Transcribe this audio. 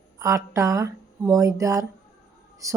আটা, ময়দার।